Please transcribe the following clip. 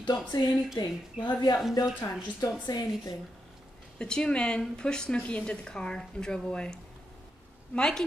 Don't say anything. We'll have you out in no time. Just don't say anything. The two men pushed Snooky into the car and drove away. Mike and